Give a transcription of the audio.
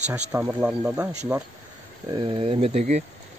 Чач тамырларында да ушулар эмедеги.